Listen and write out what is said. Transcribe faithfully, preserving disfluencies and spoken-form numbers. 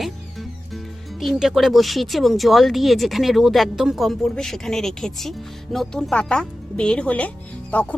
তিনটে করে বসিয়েছি এবং জল দিয়ে যেখানে রোদ একদম কম পড়বে সেখানে রেখেছি। নতুন পাতা বের হলে তখন।